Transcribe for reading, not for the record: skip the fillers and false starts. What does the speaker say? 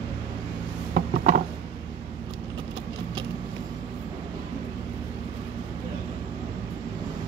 (no speech)